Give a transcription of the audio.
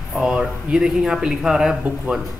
और ये देखिए यहाँ पे लिखा आ रहा है बुक 1।